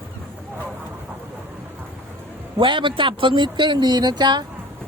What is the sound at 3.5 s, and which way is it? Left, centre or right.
Speech, right.